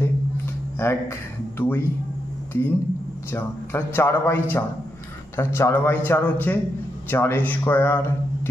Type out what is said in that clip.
1 2 3 4, তাহলে 4 বাই 4, তাহলে 4 বাই 4 হচ্ছে 4 স্কোয়ার।